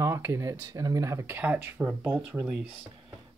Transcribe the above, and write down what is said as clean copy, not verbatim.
Nock in it, and I'm going to have a catch for a bolt release.